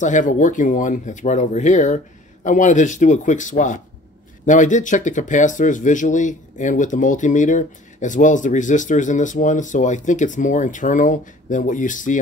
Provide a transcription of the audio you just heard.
I have a working one that's right over here. I wanted to just do a quick swap. Now I did check the capacitors visually and with the multimeter, as well as the resistors in this one, so I think it's more internal than what you see.